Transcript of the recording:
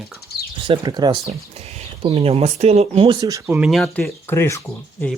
Все прекрасно. Поміняв мастило, мусив ще поміняти кришку. Я її